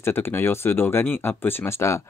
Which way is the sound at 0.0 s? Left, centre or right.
Left.